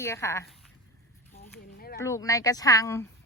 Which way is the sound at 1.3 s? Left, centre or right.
Left.